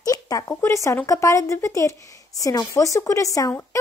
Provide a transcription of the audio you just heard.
Tic-tac, o coração nunca para de bater. Se não fosse o coração, eu